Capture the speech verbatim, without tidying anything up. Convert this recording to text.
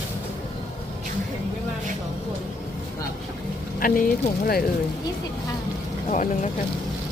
อันนี้ถุงเท่าไหร่เอ่ย ยี่สิบค่ะ เอาอันนึงแล้วกัน